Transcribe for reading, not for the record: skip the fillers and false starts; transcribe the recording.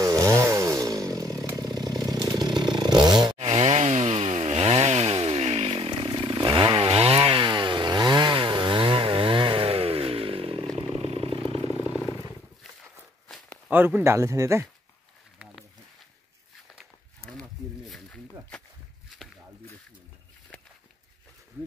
अरू पनि ढाल्ने छ नि त। आमा तिर्ने भन्छन् त ढाल्दिरहेछु।